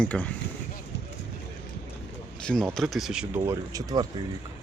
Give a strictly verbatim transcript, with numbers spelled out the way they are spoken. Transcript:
Ціна три тисячі доларів, четвертий рік.